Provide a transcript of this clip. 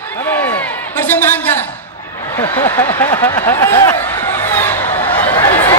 Persembahan jalan.